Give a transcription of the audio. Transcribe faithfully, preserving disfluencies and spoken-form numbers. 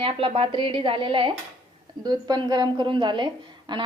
आपला भात रेडी झालेला आहे, दूध पण गरम करून झाले आणि.